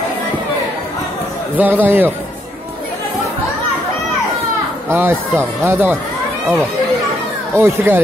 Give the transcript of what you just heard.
Uzaqdan yox. Ay sağ ol. Ha, davay. Oba. O üçü.